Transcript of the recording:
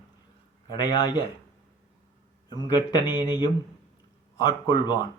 கடையாய வெம்கட்டனேனையும் ஆட்கொள்வான்.